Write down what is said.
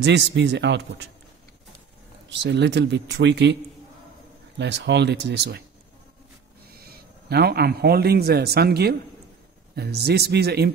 This be the output. It's a little bit tricky. Let's hold it this way. Now I'm holding the Sungear, and this be the